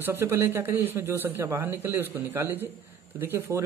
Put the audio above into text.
सबसे पहले क्या करिए, इसमें जो संख्या बाहर निकले उसको निकाल लीजिए। तो देखिए 4।